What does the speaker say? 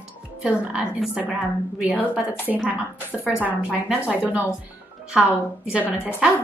Film an Instagram reel, but at the same time, it's the first time I'm trying them, so I don't know how these are going to test out.